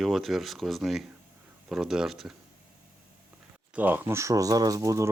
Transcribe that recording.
Отвір сквозний продерти. Так, ну що, зараз буду.